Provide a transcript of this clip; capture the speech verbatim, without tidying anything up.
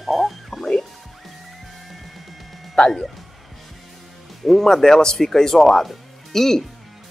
Ó, calma aí. Tá ali, ó. Uma delas fica isolada. E